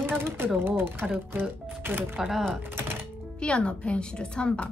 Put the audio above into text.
涙袋を軽く作るから、ピアのペンシル3番。